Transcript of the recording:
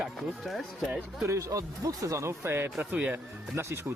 Kaktus. Cześć. Cześć, który już od dwóch sezonów pracuje w naszej szkółce.